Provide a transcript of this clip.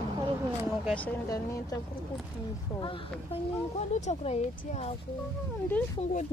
Ari kunonoka sha, ndaneta, kuri kupisa uko. Kwanini kwadotakura heti yako. Ndirifunga kuti.